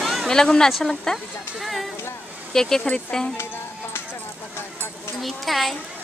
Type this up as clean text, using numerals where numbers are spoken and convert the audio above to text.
मेला घूमना अच्छा लगता है? क्या क्या खरीदते हैं? मिठाई।